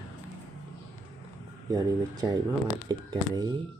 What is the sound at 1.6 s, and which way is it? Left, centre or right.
Speech, centre.